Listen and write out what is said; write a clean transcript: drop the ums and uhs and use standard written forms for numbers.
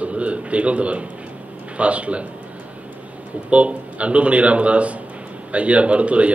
வந்து திகழ்ந்தவர் பாஸ்டில். இப்போ அன்புமணி ராமதாஸ் ஐயா மருத்துவர் ஐயா.